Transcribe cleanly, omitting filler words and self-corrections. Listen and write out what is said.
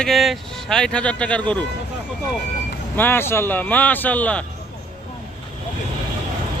থেকে 60,000 টাকার গরু। মাশাল্লাহ মাশাল্লাহ।